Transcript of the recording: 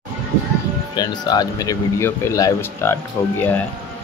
Friends, आज मेरे video पे लाइव स्टार्ट हो गया है।